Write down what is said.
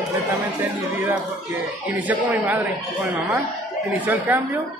Completamente en mi vida, porque inició con mi madre, con mi mamá, inició el cambio.